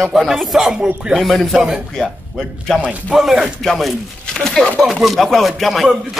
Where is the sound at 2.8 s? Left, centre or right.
Right.